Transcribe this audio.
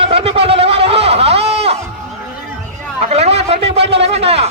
Turning point లో లేవాలి. అక్కడ లేవండి, టర్నింగ్ పాయింట్ లో లేవండి.